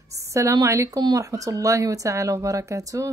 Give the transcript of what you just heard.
السلام عليكم ورحمة الله وتعالى وبركاته.